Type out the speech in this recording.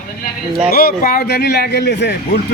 ও পাও জানি লাগে লেছে ভুল।